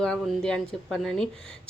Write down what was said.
ఉంది అని చెప్పానని.